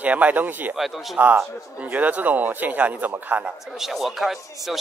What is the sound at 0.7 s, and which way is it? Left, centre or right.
Speech, centre.